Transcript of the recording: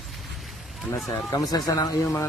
Ano, sir? Kamusta sa iyong mga